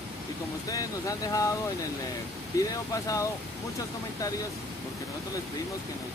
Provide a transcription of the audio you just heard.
Y como ustedes nos han dejado en el video pasado muchos comentarios, porque nosotros les pedimos que nos